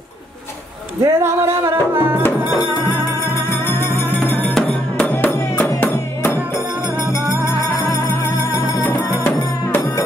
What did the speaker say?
Jaya Rama Rama Rama.